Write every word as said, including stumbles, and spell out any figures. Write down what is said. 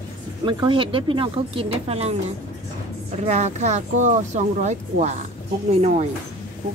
มันเขาเห็ดได้พี่น้องเขากินได้ฝรั่งนะ ราคาก็สองร้อยกว่าพวกน้อยๆ